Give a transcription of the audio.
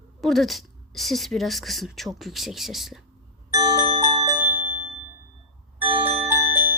Burada ses biraz kısın. Çok yüksek sesli.